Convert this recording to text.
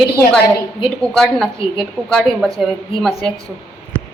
ગીટકું કાઢી નાખીએ. ગીટકું કાઢીને પછી હવે ઘીમાં શેકશું.